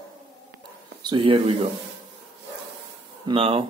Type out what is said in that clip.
So here we go. Now